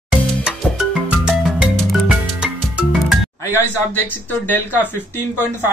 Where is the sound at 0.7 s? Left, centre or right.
Centre.